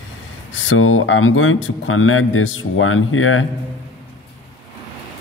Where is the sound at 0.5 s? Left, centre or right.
Left.